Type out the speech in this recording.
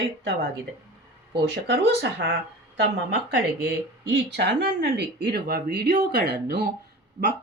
ಉಪಯುಕ್ತವಾಗಿದೆ. ಪೋಷಕರೂ ಸಹ ತಮ್ಮ ಮಕ್ಕಳಿಗೆ ಈ ಚಾನಲ್ನಲ್ಲಿ ಇರುವ ವಿಡಿಯೋಗಳನ್ನು.